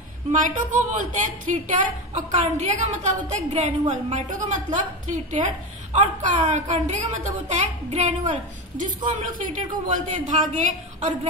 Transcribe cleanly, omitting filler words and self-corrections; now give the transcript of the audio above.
माइटो को बोलते हैं थ्रीटर और कांड्रिया का मतलब होता है ग्रेनुअल। माइटो का मतलब थ्रीटर और कांड्रिया का मतलब होता है ग्रेनुअल, जिसको हम लोग थ्रीटर को बोलते हैं धागे और।